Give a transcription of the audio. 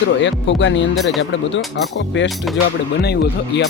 મિત્રો, એક ફુગાની અંદર જ આપણે બધો આખો પેસ્ટ જો આપણે બનાવ્યો હતો એ.